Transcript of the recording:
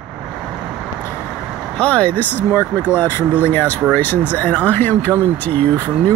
Hi, this is Mark Michelot from Building Aspirations, and I am coming to you from New